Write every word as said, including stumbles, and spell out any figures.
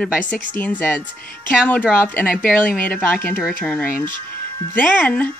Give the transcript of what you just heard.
By sixteen Zeds. Camo dropped and I barely made it back into return range. Then